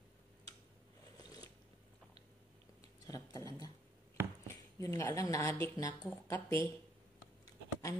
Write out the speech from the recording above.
Sarap talaga. Yun nga lang, na-addict na ako. Kape.